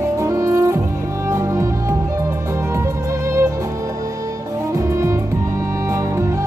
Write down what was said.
(no speech)